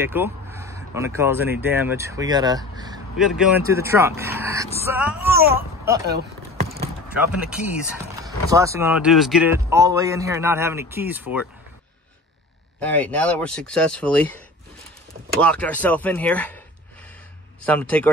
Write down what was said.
Vehicle. I don't want to cause any damage. We gotta go into the trunk. So, uh-oh, dropping the keys. So last thing I want to do is get it all the way in here and not have any keys for it. All right, now that we're successfully locked ourselves in here, it's time to take our